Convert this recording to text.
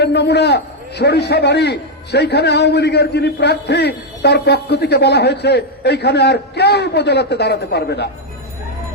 নমুনা সরিষাবাড়ি, সেইখানে আওয়ামী লীগের যিনি প্রার্থী তার পক্ষ থেকে বলা হয়েছে এইখানে আর কেউ উপজেলাতে দাঁড়াতে পারবে না।